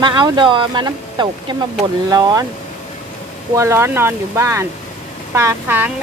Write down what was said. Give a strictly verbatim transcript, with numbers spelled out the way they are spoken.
มาเอาดอมาน้ำตกจะมาบ่นร้อน กลัวร้อนนอนอยู่บ้าน ปลาค้าง